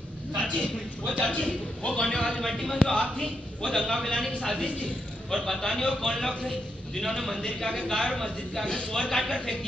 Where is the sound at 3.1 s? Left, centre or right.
Left.